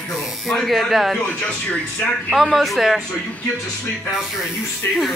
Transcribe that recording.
You're gonna get it done. Adjust your exact Almost there. So you get to sleep faster and you stay there.